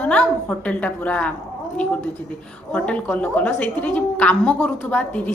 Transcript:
ନା ହୋଟେଲଟା ପୁରା ଇଏ କରିଦେଉଛନ୍ତି। ହୋଟେଲ କଲ କଲ ସେଇଥିରେ ଯେ କାମ କରୁଥିବା 30।